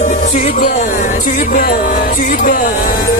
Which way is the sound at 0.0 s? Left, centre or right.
Left.